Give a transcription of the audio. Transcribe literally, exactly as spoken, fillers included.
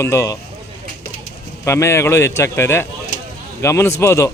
ಒಂದು ಪ್ರಮೇಯಗಳು ಹೆಚ್ಚಾಗ್ತಾ ಇದೆ, ಗಮನಿಸ್ಬೋದು.